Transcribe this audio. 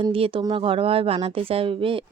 দিয়ে তোমরা ঘরোয়াভাবে বানাতে চাইবে।